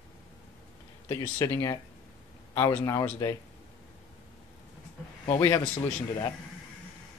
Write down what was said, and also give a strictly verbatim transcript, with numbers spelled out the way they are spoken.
That you're sitting at hours and hours a day? Well, we have a solution to that.